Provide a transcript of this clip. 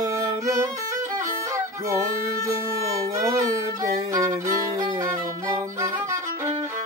Koydular beni aman.